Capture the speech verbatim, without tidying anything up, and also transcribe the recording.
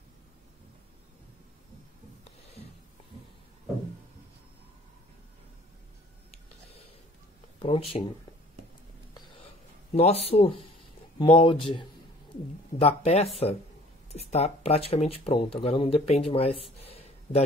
Prontinho. Nosso molde da peça está praticamente pronto. Agora não depende mais da